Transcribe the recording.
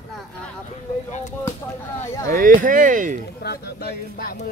អេហេ ប្រាប់ថាដីបាក់មើល។